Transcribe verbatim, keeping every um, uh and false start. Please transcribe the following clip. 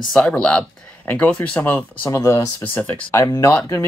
CyberLab and go through some of some of the specifics. I'm not going to be